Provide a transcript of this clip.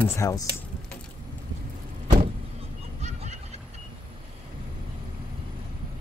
House.